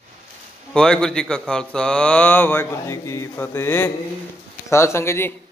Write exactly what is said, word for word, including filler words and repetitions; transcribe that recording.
वाहिगुरू जी का खालसा, वाहिगुरू जी की फतेह। साध संगत जी।